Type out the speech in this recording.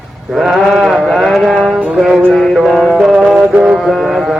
Gahakāraṃ gavesanto dukkhā